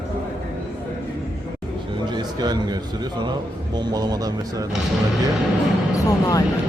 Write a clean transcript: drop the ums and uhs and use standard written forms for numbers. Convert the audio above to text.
İşte önce eski halini gösteriyor, sonra bombalamadan vesaireden sonraki Son hali.